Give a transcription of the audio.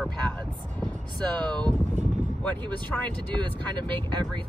Pads. So what he was trying to do is kind of make everything